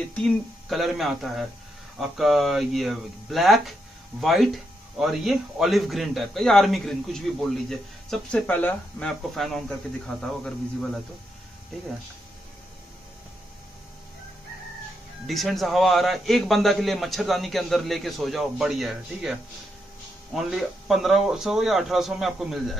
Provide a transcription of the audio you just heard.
तीन कलर में आता है आपका, ये ब्लैक, वाइट और ये olive green type का, या आर्मी ग्रीन, कुछ भी बोल लीजिए। सबसे पहला मैं आपको फैन ऑन करके दिखाता हूँ, अगर विजिबल है तो, ठीक है। डिसेंट सा हवा आ रहा है, एक बंदा के लिए मच्छरदानी के अंदर लेके सो जाओ, बढ़िया है, ठीक है। ओनली 1500 या 1800 में आपको मिल जाएगा।